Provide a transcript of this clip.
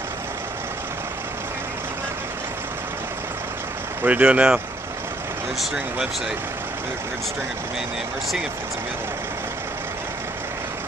What are you doing now? Registering a website, registering a domain name, or seeing if it's available.